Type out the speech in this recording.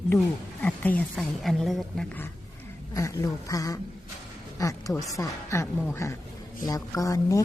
ดูอัธยาศัยอันเลิศนะคะ อะโลภะ อะโทสะอะโมหะ แล้วก็เน